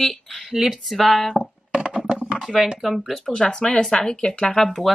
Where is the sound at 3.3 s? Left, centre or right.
Left.